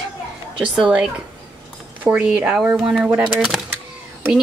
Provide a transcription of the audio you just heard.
Just the like 48-hour one or whatever. We